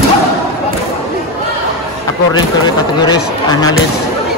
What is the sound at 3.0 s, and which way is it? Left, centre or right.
Speech, centre.